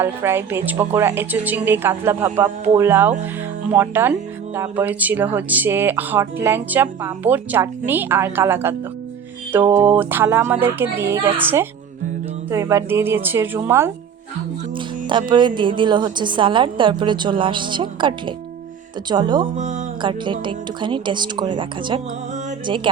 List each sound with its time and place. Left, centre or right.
0.0 s speech: centre
15.3 s a woman's voice: centre
19.5 s a woman's voice: right